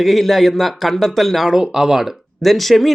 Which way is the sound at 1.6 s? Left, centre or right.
Centre.